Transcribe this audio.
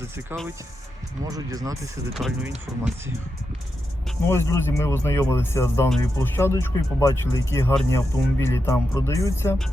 Зацікавить, можуть дізнатися детальну інформацію. Ну ось, друзі, ми ознайомилися з даною площадочкою, побачили, які гарні автомобілі там продаються.